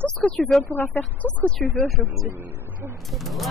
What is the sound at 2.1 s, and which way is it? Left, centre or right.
Speech, right.